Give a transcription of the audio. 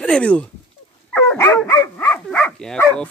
Cadê, Bilu? Quem é qual?